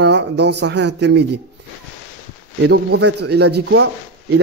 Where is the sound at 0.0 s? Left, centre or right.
Right.